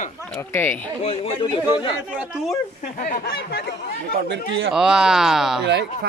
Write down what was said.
Ok. Còn bên kia. Wow. Đấy.